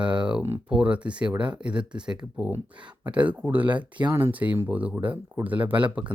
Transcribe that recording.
போகிற திசையை விட எதிர் திசைக்கு போகும். மற்றது கூடுதலாக தியானம் செய்யும்போது கூட கூடுதலாக வலப்பக்கம்.